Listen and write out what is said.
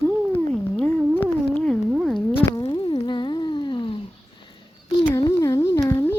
Mina, mina, mina.